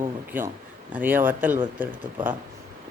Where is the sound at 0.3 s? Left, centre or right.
Centre.